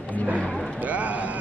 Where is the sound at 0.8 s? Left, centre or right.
Right.